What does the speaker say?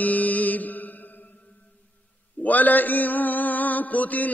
ولئن قتل.